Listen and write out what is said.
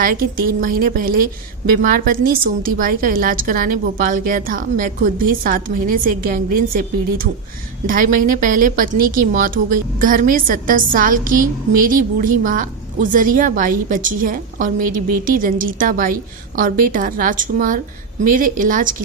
कि 3 महीने पहले बीमार पत्नी सोमती बाई का इलाज कराने भोपाल गया था। मैं खुद भी 7 महीने से गैंग्रीन से पीड़ित हूँ। 2.5 महीने पहले पत्नी की मौत हो गई। घर में 70 साल की मेरी बूढ़ी माँ उजरिया बाई बची है और मेरी बेटी रंजीता बाई और बेटा राजकुमार मेरे इलाज की।